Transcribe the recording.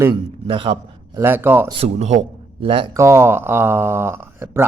1นะครับและก็ 06 และก็ ประ